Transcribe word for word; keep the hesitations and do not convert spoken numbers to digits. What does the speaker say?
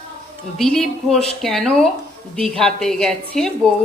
দিলীপ ঘোষ কেন দীঘাতে গেছে বউ?